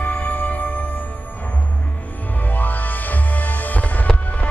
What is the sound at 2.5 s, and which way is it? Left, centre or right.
Music, left.